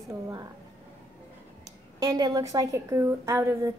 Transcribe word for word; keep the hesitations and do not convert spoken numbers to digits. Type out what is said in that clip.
A lot. And it looks like it grew out of the